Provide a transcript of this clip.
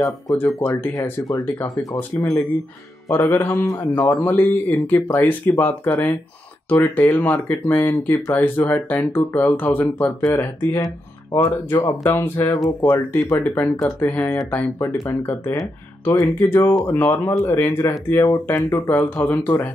आपको जो क्वालिटी है ऐसी क्वालिटी काफ़ी कॉस्टली मिलेगी। और अगर हम नॉर्मली इनकी प्राइस की बात करें तो रिटेल मार्केट में इनकी प्राइस जो है 10,000 to 12,000 पर पेयर रहती है। और जो अप डाउन्स है वो क्वालिटी पर डिपेंड करते हैं या टाइम पर डिपेंड करते हैं। तो इनकी जो नॉर्मल रेंज रहती है वो 10,000 to 12,000 तो रहती।